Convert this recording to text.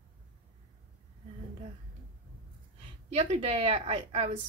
And the other day I was